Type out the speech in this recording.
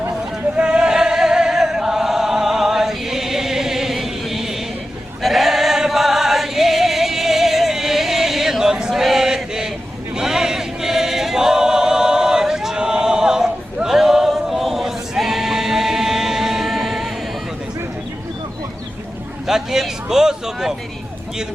Треба її вінок звити, між дівочок до пусти. Таким способом.